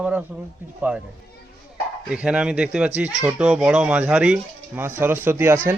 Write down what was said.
আমরা কিছু পাই না। এখানে আমি দেখতে পাচ্ছি ছোট বড় মাঝারি মা সরস্বতী আছেন।